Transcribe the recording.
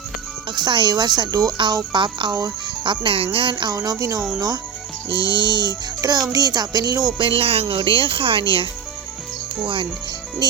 ใส่วัสดุเอา ปรับเอา ปรับหน้างานเอาเนาะพี่น้องเนาะ นี่ เริ่มที่จะเป็นรูปเป็นร่างแล้วเด้อค่ะเนี่ย พู้น น